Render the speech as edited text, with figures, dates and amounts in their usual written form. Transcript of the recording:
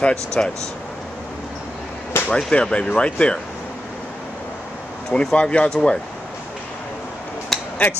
Touch, touch. Right there, baby, right there. 25 yards away.